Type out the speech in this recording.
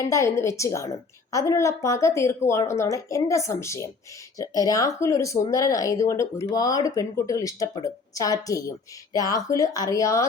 വേണ്ട എന്ന് വെച്ച് കാണും. അതിനുള്ള പക തീർക്കുവാണെന്നാണ് എന്റെ സംശയം. രാഹുൽ ഒരു സുന്ദരനായതുകൊണ്ട് ഒരുപാട് പെൺകുട്ടികൾ ഇഷ്ടപ്പെടും, ചാറ്റ് ചെയ്യും. രാഹുൽ അറിയാതെ.